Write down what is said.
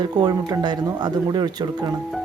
ഒരു കോഴിമുട്ട ഉണ്ടായിരുന്നു, അതും കൂടി ഒഴിച്ചു കൊടുക്കുകയാണ്.